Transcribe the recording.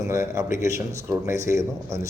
നിങ്ങളുടെ application scrutinise ചെയ്യുന്നു. അതിന്.